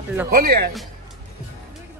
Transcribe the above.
ल। खोलिए।